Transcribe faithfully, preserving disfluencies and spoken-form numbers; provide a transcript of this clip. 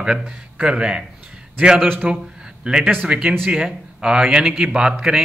स्वागत कर रहे हैं। जी हाँ दोस्तों, लेटेस्ट वैकेंसी है, यानी कि बात करें।